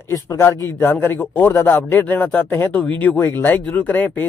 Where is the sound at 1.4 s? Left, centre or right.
Left.